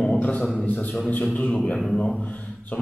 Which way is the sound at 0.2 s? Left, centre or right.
Left.